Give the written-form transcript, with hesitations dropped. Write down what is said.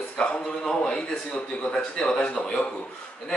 ですか、本染めの方がいいですよっていう形で、私どもよくね。